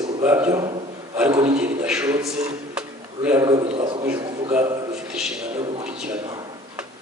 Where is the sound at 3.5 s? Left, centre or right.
Right.